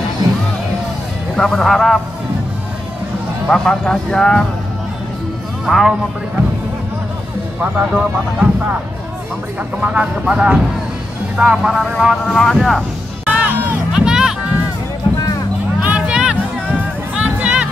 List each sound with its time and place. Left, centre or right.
1.3 s a man's voice: centre
3.4 s speech: centre
5.7 s a man's voice: centre
7.6 s speech: centre
9.8 s a man's voice: centre
13.3 s music: right
13.9 s music: centre
15.8 s music: centre